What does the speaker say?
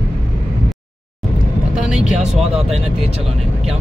पता नहीं क्या स्वाद आता है ना तेज़ चलाने में, क्या।